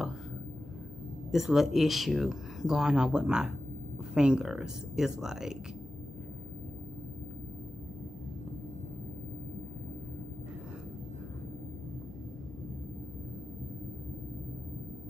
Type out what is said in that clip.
This little issue going on with my fingers. It's like,